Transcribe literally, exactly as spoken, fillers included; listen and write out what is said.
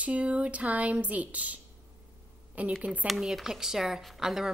Two times each. And you can send me a picture on the